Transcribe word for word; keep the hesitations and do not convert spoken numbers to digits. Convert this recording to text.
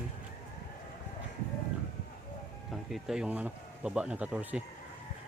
Nakita yung ano, baba ng fourteen.